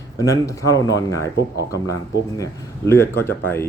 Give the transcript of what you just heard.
เพราะฉะนั้นถ้าเรานอนหงายปุ๊บออกกำลังปุ๊บเนี่ยเลือดก็จะไป